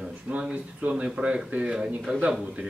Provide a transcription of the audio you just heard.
Ну, инвестиционные проекты, они когда будут